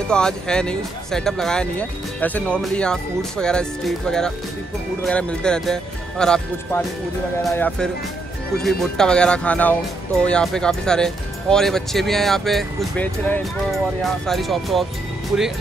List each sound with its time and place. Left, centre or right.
0.1 s speech: centre